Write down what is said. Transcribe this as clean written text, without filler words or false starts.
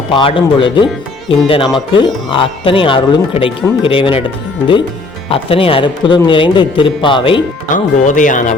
பாடும் பொழுது இந்த நமக்கு அத்தனை அருளும் கிடைக்கும் இறைவனிடத்திலிருந்து. அத்தனை அற்புதம் நிறைந்த திருப்பாவை தான் கோதையானவள்.